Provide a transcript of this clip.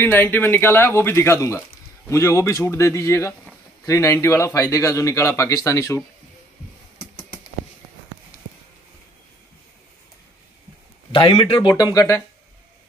390 में निकाला है, वो भी दिखा दूंगा। मुझे वो भी सूट दे दीजिएगा, 390 वाला फायदे का जो निकाला Pakistani suit. 2.5 metre bottom cut है।